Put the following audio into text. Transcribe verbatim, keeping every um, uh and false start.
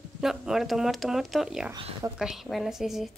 No, muerto, muerto, muerto. Ya, ok, bueno, sí, sí.